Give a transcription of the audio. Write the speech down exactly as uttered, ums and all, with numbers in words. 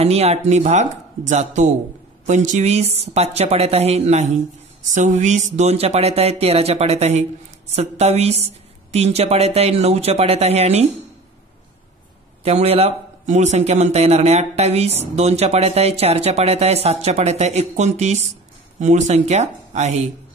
आणि आठनी भाग जातो. पंचवीस पाचच्या पाड्यात आहे, नाही. सव्वीस दोनच्या पाड्यात आहे, तेराच्या पाड्यात आहे. सत्तावीस तीनच्या पाड्यात आहे, नऊच्या पाड्यात आहे आणि त्यामुळे याला मूळ संख्या म्हणता येणार नाही. अठ्ठावीस दोनच्या पाड्यात आहे, चारच्या पाड्यात आहे, सातच्या पाड्यात आहे. एकोणतीस मूळ संख्या आहे.